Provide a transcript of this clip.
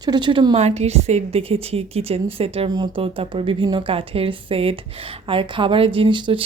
ছোট ছোট মাটির সেট দেখেছি, কিচেন সেটের মতো, তারপর বিভিন্ন কাঠের সেট, আর খাবারের জিনিস তো।